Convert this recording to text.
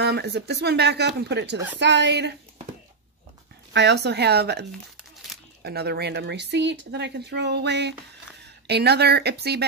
Zip this one back up and put it to the side. I also have another random receipt that I can throw away. Another Ipsy.